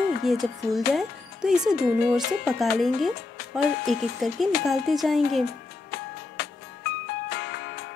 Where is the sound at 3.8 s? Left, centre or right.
Centre.